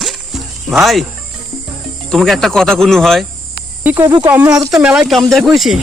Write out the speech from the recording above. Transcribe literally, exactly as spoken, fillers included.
ভাই, তোমাকে একটা কথা কোনো হয়। কি কবু কম, হাতত মেলাই কাম দেখ হইছে।